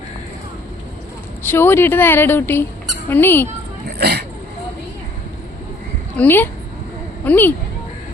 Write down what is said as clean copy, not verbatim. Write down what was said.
Shoe ഊരിയിട്ട് നേരെ ഇട് കുട്ടി. ഉണ്ണി, ഉണ്ണിയെ, ഉണ്ണി.